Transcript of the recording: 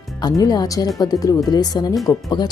అన్యుల ఆచార పద్ధతులు వదిలేశానని గొప్పగా.